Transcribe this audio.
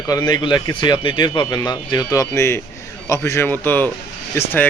করেন এগুলা কিছুই আপনি টের পাবেন না, যেহেতু আপনি অফিসের মতো স্থায়ী।